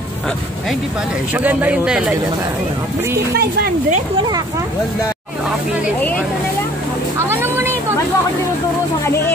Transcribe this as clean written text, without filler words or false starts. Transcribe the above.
Ay, hindi pala. Eh, siya Maganda yung tela niya sa 500? Wala ka? Wala. Makapili. Ay, ito na lang. Ako na muna ito. Ba't mo ako tinuturo sa maliit?